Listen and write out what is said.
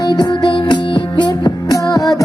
Йду, де мій двір.